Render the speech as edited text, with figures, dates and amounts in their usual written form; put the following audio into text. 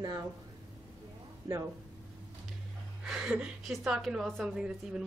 Now. No. She's talking about something that's even